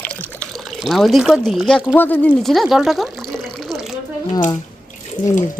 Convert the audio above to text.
না, ওইদিক কর দি, ইয়া কুয়াতে দিন দিচ্ছি না জলটা কর। হ্যাঁ, দিন দিচ্ছি।